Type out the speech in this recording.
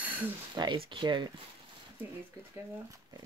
That is cute. I think these go together.